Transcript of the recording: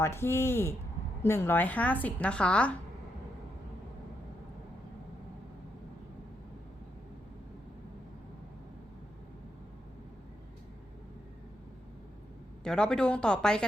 ที่150นะคะ เดี๋ยวเราไปดูองค์ต่อไปกัน